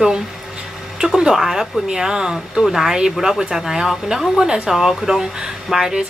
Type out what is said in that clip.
조금 더 알아보면 또 나이 물어보잖아요. 근데 홍콩에서 그런 말을.